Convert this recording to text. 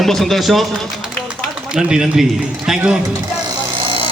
ரொம்ப சந்தோஷம். நன்றி நன்றி. Thank you.